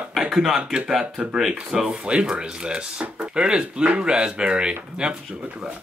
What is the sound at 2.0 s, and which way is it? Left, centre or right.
Speech, right.